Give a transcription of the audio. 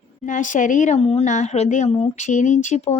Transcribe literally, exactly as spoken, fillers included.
నా శరీరము, నా హృదయము క్షీణించిపో.